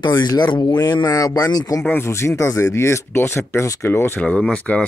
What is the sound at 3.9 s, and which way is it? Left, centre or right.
Speech, left.